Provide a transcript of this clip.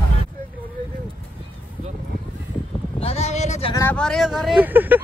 दादा मेरो झगडा पर्यो गरे।